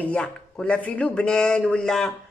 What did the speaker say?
ولا في لبنان ولا.